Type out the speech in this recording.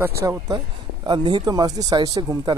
अच्छा होता है, और नहीं तो मछली साइड से घूमता।